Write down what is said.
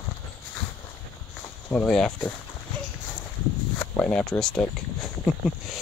What are they after? Biting after a stick.